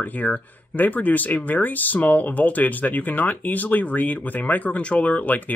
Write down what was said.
Here, they produce a very small voltage that you cannot easily read with a microcontroller like the